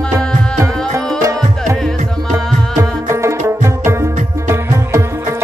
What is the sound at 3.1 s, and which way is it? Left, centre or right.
Music, right.